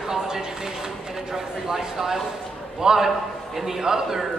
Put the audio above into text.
College education and a drug-free lifestyle, but in the other